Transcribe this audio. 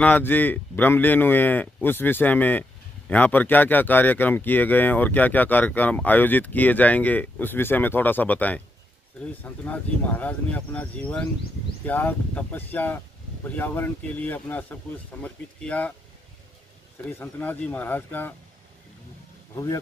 नाथ जी ब्रह्मलीन हुए हैं, उस विषय में यहाँ पर क्या क्या कार्यक्रम किए गए हैं और क्या क्या कार्यक्रम आयोजित किए जाएंगे, उस विषय में थोड़ा सा बताएं। श्री संतनाथ जी महाराज ने अपना जीवन त्याग, तपस्या, पर्यावरण के लिए अपना सब कुछ समर्पित किया। श्री संतनाथ जी महाराज का भव्य।